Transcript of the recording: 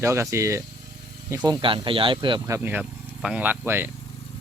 เดี๋ยวก็สิ มีโครงการขยายเพิ่มครับนี่ครับฝังหลักไว้